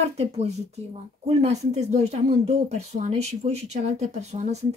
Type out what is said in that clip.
Pozitivă. Culmea, sunteți doi, amândouă persoane, și voi și cealaltă persoană, sunteți.